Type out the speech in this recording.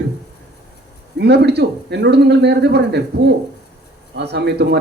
ഇന്നാ പിടിച്ചോ, എന്നോട് നിങ്ങൾ നേരത്തെ പറയണ്ടേ, പോ. ആ സമയത്ത്.